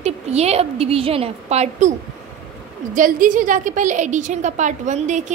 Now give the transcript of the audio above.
ये अब डिवीजन है पार्ट 2। जल्दी से जाके पहले एडिशन का पार्ट 1 देखें।